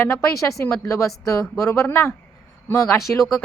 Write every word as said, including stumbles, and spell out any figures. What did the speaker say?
पैशाशी मतलब असतं, बरोबर ना? मग अशी लोक.